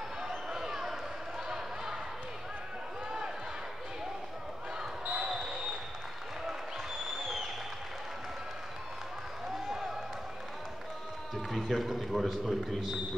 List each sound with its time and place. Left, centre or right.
0.5 s a sound: centre
5.0 s basketball bounce: right
5.3 s basketball bounce: centre
6.4 s applause: centre
9.5 s a sound: centre
11.3 s a man's voice: centre